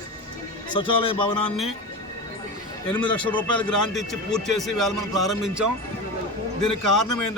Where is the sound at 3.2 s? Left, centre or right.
Centre.